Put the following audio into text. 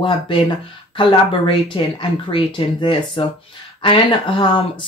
Have been collaborating and creating this. And